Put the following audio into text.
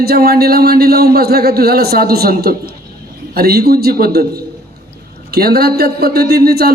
त्यांच्या मांडीला मांडी लावून बसला का तू झाला साधू संत. अरे ही कोणची पद्धत? केंद्रात त्याच पद्धतीने चालू.